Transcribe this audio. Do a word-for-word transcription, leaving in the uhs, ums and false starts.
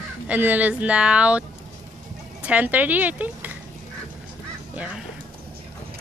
And it is now ten thirty, I think. Yeah.